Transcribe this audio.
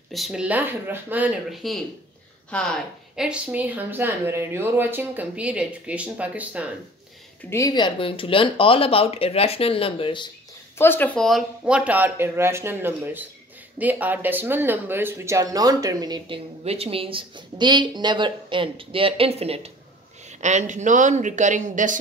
Bismillahirrahmanirrahim. Hi, it's me Hamza Anwar and you're watching Compeer Education Pakistan. Today we are going to learn all about irrational numbers. First of all, what are irrational numbers? They are decimal numbers which are non-terminating, which means they never end, they are infinite, and non-recurring.